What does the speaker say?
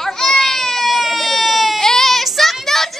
Hey, suck those.